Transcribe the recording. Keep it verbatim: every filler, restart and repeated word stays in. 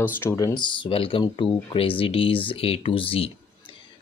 Students, welcome to Crazy D's A to Z.